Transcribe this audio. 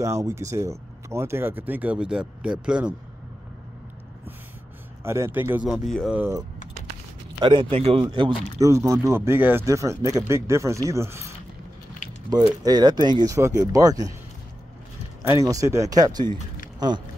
Sound weak as hell. Only thing I could think of is that plenum. I didn't think it was gonna be. I didn't think it was gonna do a big ass difference, make a big difference either. But hey, that thing is fucking barking. I ain't gonna sit there and cap to you, huh?